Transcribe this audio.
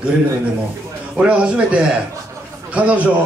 グレるのでも、俺は初めて彼女。